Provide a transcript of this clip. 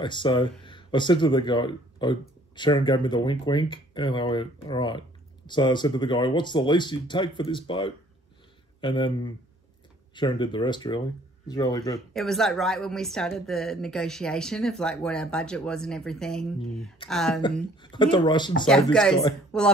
So I said to the guy, Sherryn gave me the wink wink, and I went, all right. So I said to the guy, what's the least you'd take for this boat? And then Sherryn did the rest, really. It was really good. It was like right when we started the negotiation of like what our budget was and everything. Let the Russians save this guy. Well,